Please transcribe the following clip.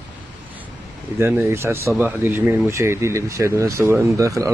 إذا يسعد الصباح لجميع المشاهدين اللي كيشاهدونا سواء داخل.